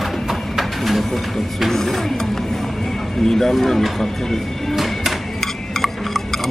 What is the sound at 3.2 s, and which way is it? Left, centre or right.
Speech, centre.